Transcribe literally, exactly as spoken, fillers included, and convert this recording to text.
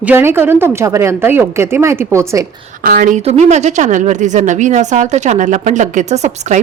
जेणेकरून तुमच्यापर्यंत योग्य ती माहिती पोहोचेल. आणि तुम्ही माझ्या चॅनलवरती जर नवीन असाल तर चॅनलला पण लगेच सबस्क्राईब.